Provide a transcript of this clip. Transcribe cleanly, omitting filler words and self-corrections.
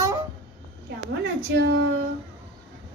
কেমন আছো?